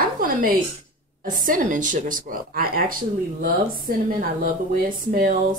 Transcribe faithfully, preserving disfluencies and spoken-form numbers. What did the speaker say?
I'm gonna make a cinnamon sugar scrub. I actually love cinnamon. I love the way it smells.